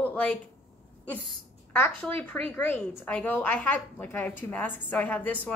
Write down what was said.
Like, it's actually pretty great. I have two masks. So I have this one.